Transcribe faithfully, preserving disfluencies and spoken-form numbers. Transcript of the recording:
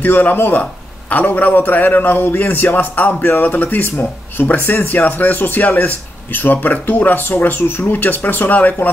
De la moda, ha logrado atraer a una audiencia más amplia del atletismo. Su presencia en las redes sociales y su apertura sobre sus luchas personales con la